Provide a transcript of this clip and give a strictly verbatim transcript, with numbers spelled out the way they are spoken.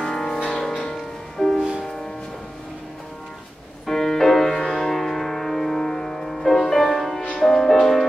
(no speech)